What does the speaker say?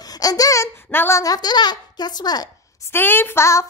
And then, not long after that, guess what? Steve filed